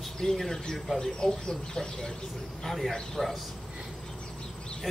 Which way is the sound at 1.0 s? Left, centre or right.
Left.